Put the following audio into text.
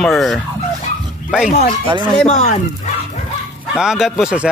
Lemon, ex lemon. Nangagat po siya, sir.